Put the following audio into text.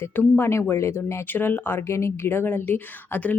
ತುಂಬಾ ಒಳ್ಳೆಯದು natural organic ಗಿಡಗಳಲ್ಲಿ ಅದರಲ್ಲಿ.